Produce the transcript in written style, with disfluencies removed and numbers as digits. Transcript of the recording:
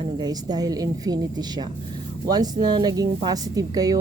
Guys, dahil infinity siya. Once na naging positive kayo,